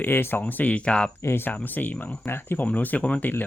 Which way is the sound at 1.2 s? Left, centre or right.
Left.